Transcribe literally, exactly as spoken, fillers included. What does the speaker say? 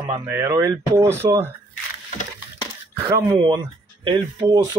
Манеро Эль Посо. Хамон Эль Посо.